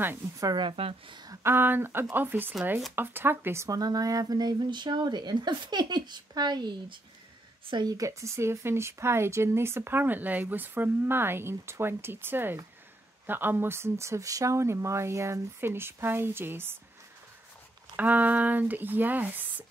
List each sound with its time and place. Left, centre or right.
0.4 s a woman's voice: right
1.4 s speech: right
3.7 s speech: right
7.7 s a woman's voice: right
8.0 s speech: right
17.9 s speech: right